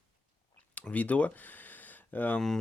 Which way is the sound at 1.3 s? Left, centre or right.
Left.